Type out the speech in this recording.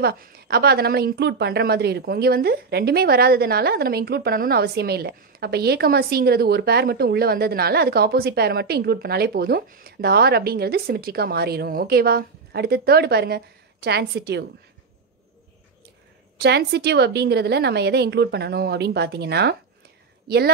அப்போ அதை நம்ம இன்க்ளூட் பண்ணுற மாதிரி இருக்கும். இங்கே வந்து ரெண்டுமே வராததுனால அதை நம்ம இன்க்ளூட் பண்ணணும்னு அவசியமே இல்லை. அப்போ ஏ கமா சிங்கிறது ஒரு பேர் மட்டும் உள்ளே வந்ததுனால அதுக்கு ஆப்போசிட் பேர் மட்டும் இன்க்ளூட் பண்ணாலே போதும், இந்த ஆர் அப்படிங்கிறது சிமெட்ரிக்காக மாறிடும். ஓகேவா? அடுத்து தேர்டு பாருங்க, டிரான்சிட்டிவ். டிரான்சிட்டிவ் அப்படிங்கிறதுல நம்ம எதை இன்க்ளூட் பண்ணணும் அப்படின்னு பார்த்தீங்கன்னா எல்லா